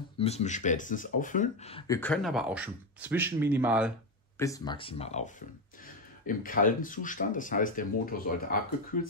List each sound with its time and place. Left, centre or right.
0.2 s speech: centre
4.4 s speech: centre